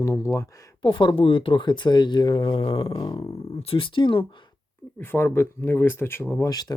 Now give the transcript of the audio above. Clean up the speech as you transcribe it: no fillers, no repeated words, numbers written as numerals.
Воно була. Пофарбую трохи цю стіну, і фарби не вистачило, бачите.